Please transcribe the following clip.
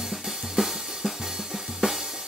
(no speech)